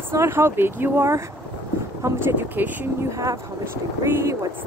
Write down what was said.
It's not how big you are, how much education you have, how much degree, what's